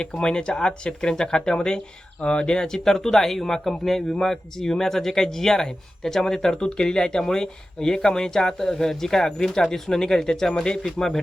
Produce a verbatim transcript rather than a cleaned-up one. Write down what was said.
एक महिन्याच्या आत शेतकऱ्यांच्या खात्यामध्ये अ, देण्याची तरतूद आहे. विमा कंपनी विमा विम्याचा जे काही जी आर आहे त्याच्यामध्ये तरतूद केलेली आहे. त्यामुळे एका महिन्याच्या आत अ, जी काय अग्रिमच्या अधिसूचना निघाली त्याच्यामध्ये पीक विमा भेट.